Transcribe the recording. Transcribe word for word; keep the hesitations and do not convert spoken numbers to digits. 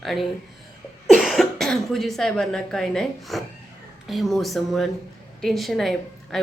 आणि फुजी साहेबांना काय नाही, हे मोसममुळं टेन्शन आहे. आई.